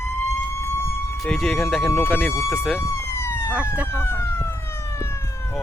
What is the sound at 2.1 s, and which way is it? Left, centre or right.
Speech, left.